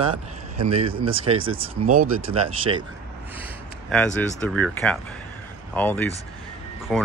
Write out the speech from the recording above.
That. In this case, it's molded to that shape, as is the rear cap. All these corners.